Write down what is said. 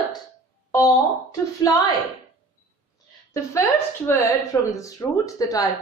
Or to fly. The first word from this root that I